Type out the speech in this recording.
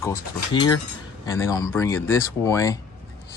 Goes through here, and they're gonna bring it this way.